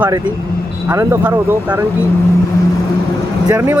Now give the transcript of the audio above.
फार येते, आनंद फार होतो, कारण की जर्नी.